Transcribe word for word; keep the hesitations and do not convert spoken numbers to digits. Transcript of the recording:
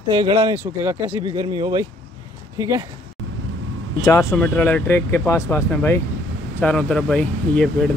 तो ये गला नहीं सूखेगा, कैसी भी गर्मी हो भाई, ठीक है। चार सौ मीटर वाले ट्रैक के पास पास में भाई चारों तरफ भाई ये पेड़।